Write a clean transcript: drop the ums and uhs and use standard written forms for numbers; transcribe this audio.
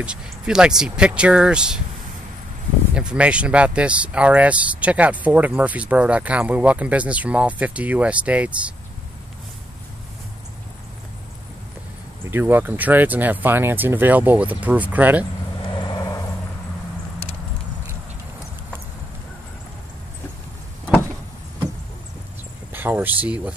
If you'd like to see pictures, information about this RS, check out fordofmurfreesboro.com. We welcome business from all 50 U.S. states. We do welcome trades and have financing available with approved credit. Power seat with